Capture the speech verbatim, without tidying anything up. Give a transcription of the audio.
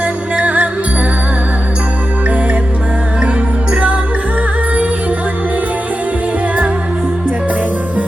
น้ำตา แอบมา ร้องไห้คนเดียว จะแกร่ง